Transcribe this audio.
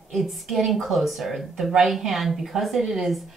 It's getting closer. The right hand, because it is